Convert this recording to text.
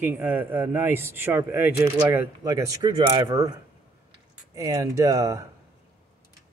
A nice sharp edge, like a screwdriver, and.